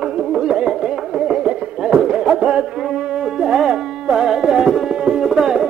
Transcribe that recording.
ಅವಧೂತ ಪದ.